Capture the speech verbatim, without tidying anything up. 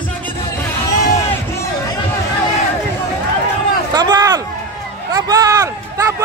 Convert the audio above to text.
Tabal! Tabal! Tabal!